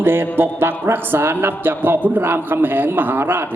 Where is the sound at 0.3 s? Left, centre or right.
Right.